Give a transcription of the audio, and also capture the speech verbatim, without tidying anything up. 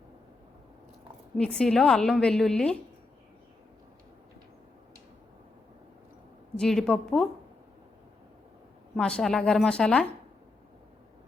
మిక్సీలో అల్లం వెల్లుల్లి, జీడిపప్పు, మసాలా, గరం మసాలా.